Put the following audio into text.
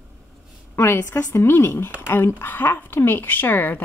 When I discuss the meaning, I have to make sure